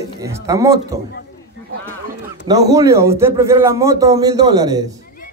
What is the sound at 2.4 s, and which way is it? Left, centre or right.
A man's voice, centre.